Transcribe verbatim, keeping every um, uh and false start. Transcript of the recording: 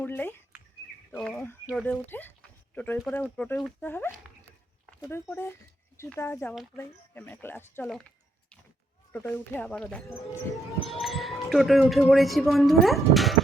উঠলেই তো রোডে উঠে টোটোয় করে টোটোয় উঠতে হবে। টোটোয় করে কিছুটা যাওয়ার পরেই প্রেমের ক্লাস। চলো টোটোয় উঠে আবারও দেখা হচ্ছে। টোটোয় উঠে পড়েছি বন্ধুরা।